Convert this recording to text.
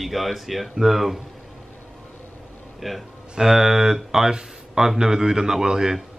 Guys here. No. Yeah. I've never really done that well here.